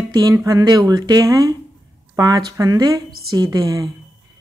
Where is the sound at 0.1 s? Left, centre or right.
Centre.